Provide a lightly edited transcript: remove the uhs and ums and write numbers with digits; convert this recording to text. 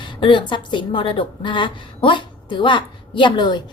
เรื่องทรัพย์สินมรดกนะคะโอ้ยถือว่าเยี่ยมเลย